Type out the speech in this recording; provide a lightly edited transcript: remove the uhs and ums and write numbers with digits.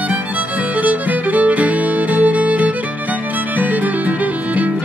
(no speech)